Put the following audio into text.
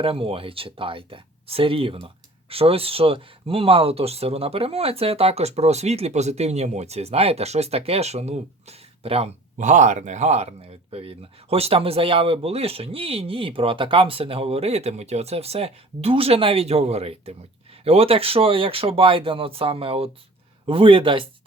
Перемоги читайте. Все рівно. Щось, що, ну, мало того, що це руна перемоги, це також про світлі позитивні емоції. Знаєте, щось таке, що, ну, прям гарне, гарне, відповідно. Хоч там і заяви були, що ні, ні, про Атакамси не говоритимуть, і оце все дуже навіть говоритимуть. І от якщо Байден от саме от видасть.